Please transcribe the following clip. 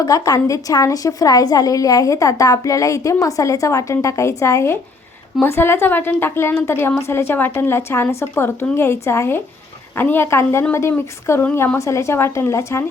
बघा, कांदे छान असे फ्राय झालेले आहेत. आता आपल्याला इथे मसाल्याचं वाटण टाकायचं आहे. मसाल्याचं वाटण टाकल्यानंतर या मसाल्याच्या वाटणला छान असं परतून घ्यायचं आहे आणि या कांद्यांमध्ये मिक्स करून या मसाल्याच्या वाटणला छान.